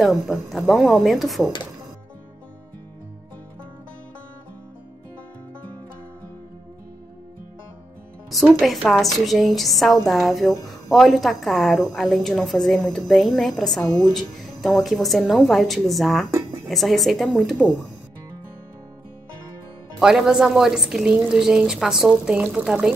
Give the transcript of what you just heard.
Tampa, tá bom? Aumenta o fogo. Super fácil, gente, saudável. Óleo tá caro, além de não fazer muito bem, né, pra saúde. Então aqui você não vai utilizar. Essa receita é muito boa. Olha, meus amores, que lindo, gente. Passou o tempo, tá bem